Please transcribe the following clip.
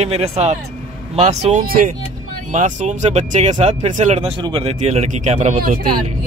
मेरे साथ मासूम से बच्चे के साथ फिर से लड़ना शुरू कर देती है लड़की, कैमरा बंद होते ही।